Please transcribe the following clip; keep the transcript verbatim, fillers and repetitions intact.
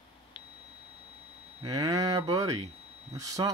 Yeah, buddy. There's something.